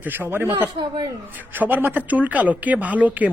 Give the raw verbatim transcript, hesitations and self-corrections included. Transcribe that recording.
সবারই মাথা সবার না। সবার মাথার চুল কালো, কে ভালো কে।